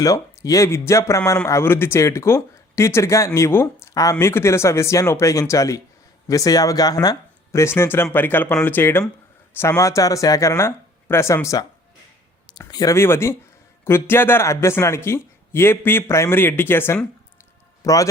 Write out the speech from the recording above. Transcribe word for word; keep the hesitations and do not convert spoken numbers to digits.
లో ఏ విద్యా ప్రమాణం అభివృద్ధి చేయుటకు టీచర్గా నీవు ఆ మీకు తెలుసా విషయాన్ని ఉపయోగించాలి? విషయావగాహన, ప్రశ్నించడం, పరికల్పనలు చేయడం, సమాచార సేకరణ, ప్రశంస. ఇరవైవది, కృత్యాధార అభ్యసనానికి AP primary education project.